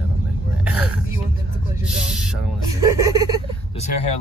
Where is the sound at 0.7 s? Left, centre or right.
Centre.